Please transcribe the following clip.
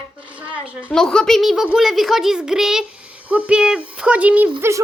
To zależy. No chłopie mi w ogóle wychodzi z gry, chłopie wchodzi mi w.